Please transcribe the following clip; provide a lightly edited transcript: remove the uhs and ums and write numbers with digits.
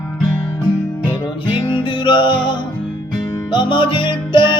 때론 힘들어 넘어질 때.